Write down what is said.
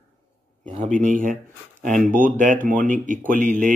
यहाँ भी नहीं है। And both that morning equally lay.